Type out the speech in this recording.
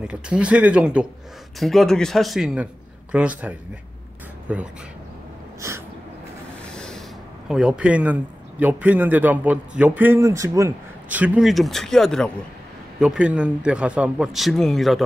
그러니까 두 세대 정도 두 가족이 살 수 있는 그런 스타일이네. 이렇게 한번 옆에 있는 데도 한번, 옆에 있는 집은 지붕이 좀 특이하더라고요. 옆에 있는 데 가서 한번 지붕이라도.